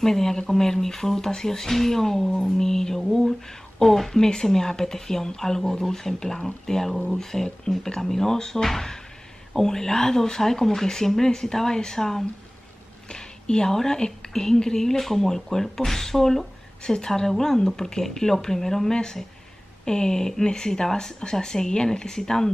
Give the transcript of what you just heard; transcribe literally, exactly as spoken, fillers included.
Me tenía que comer mi fruta sí o sí, o mi yogur, o me, se me apetecía un, algo dulce, en plan de algo dulce pecaminoso, o un helado, ¿sabes? Como que siempre necesitaba esa... Y ahora es, es increíble como el cuerpo solo se está regulando, porque los primeros meses eh, necesitaba, o sea, seguía necesitando.